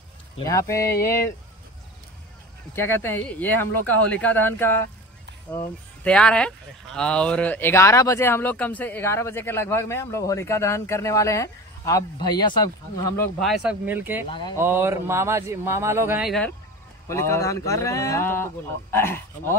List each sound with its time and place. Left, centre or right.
0.4 s speech: centre
2.7 s speech: centre
14.3 s speech: centre
14.6 s speech: centre